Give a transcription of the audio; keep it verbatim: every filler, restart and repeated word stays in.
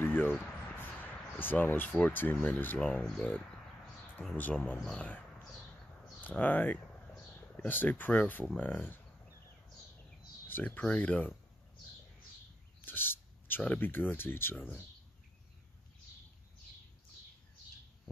Video. It's almost fourteen minutes long, but that was on my mind. All right. Yeah, stay prayerful, man. Stay prayed up. Just try to be good to each other.